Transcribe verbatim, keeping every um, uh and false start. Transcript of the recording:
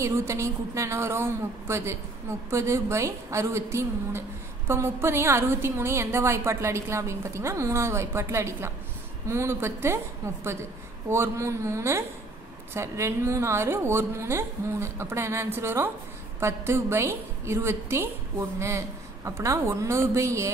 இருபத்தொன்னையும் கூட்டினா என்ன வரும்? முப்பது. முப்பது பை அறுபத்தி மூணு. இப்போ முப்பதையும் அறுபத்தி மூணையும் எந்த வாய்ப்பாட்டில் அடிக்கலாம் அப்படின்னு பார்த்தீங்கன்னா மூணாவது வாய்ப்பாட்டில் அடிக்கலாம். மூணு பத்து முப்பது, ஓர் மூணு மூணு, சாரி ரெண்டு மூணு ஆறு, ஓர் மூணு மூணு. அப்படின்னா என்ன ஆன்சர் வரும்? பத்து பை இருபத்தி ஒன்று. அப்படின்னா ஒன்று பை.